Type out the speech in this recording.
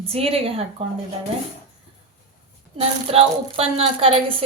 ಜೀರಿಗೆ ಹಾಕ್ಕೊಂಡಿದ್ದೇವೆ. ನಂತರ ಉಪ್ಪನ್ನು ಕರಗಿಸಿ.